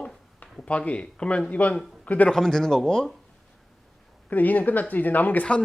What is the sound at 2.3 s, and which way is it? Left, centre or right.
Speech, centre.